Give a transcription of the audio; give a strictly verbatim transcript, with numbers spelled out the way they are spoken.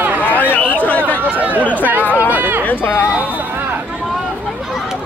哎呀，好出嚟，冇亂出啊！你點出啊？